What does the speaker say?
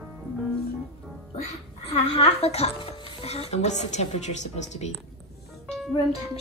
Half a cup. And what's the temperature supposed to be? Room temperature.